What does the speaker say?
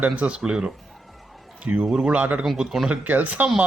ಡ್ಯಾನ್ಸರ್ಸ್ಗಳು ಇವರು. ಇವ್ರುಗಳು ಆಟ ಆಡ್ಕೊಂಡು ಕೂತ್ಕೊಂಡ್ರೆ ಕೆಲಸ.